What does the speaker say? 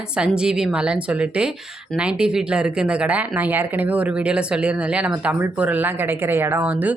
சஞ்சீவி மலைன்னு சொல்லிட்டு 90 ஃபீட்டில் இருக்குது இந்த கடை. நான் ஏற்கனவே ஒரு வீடியோவில் சொல்லியிருந்தேன் இல்லையா, நம்ம தமிழ் பொருள்லாம் கிடைக்கிற இடம் வந்து.